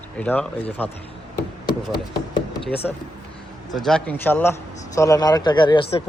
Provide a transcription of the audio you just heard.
এটাও এই যে ফাতা উপরে, ঠিক আছে। তো যাক ইনশাল্লাহ, চলেন আরেকটা গাড়ি আসছে।